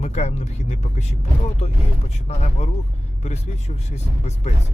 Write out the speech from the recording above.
Вмикаємо необхідний показчик повороту і починаємо рух, пересвідчившись в безпеці.